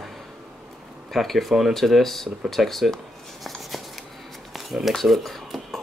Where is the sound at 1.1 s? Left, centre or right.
Centre.